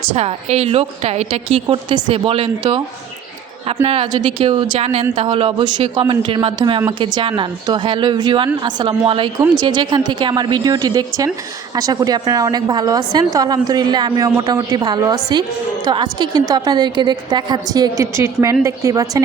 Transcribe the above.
আচ্ছা, এই লোকটা এটা কি করতেছে বলেন তো? আপনারা যদি কেউ জানেন তাহলে অবশ্যই কমেন্টের মাধ্যমে আমাকে জানান। তো হ্যালো এভরিওয়ান, আসসালামু আলাইকুম। যে যেখান থেকে আমার ভিডিওটি দেখছেন আশা করি আপনারা অনেক ভালো আছেন। তো আলহামদুলিল্লাহ আমিও মোটামুটি ভালো আছি। তো আজকে কিন্তু আপনাদেরকে দেখাচ্ছি একটি ট্রিটমেন্ট, দেখতেই পাচ্ছেন।